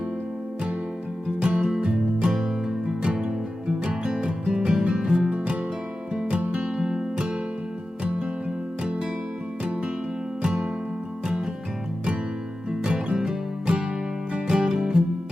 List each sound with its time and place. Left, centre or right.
1.4 s music: right
6.4 s music: right
6.7 s music: right
8.8 s music: centre
10.4 s music: right
12.8 s music: right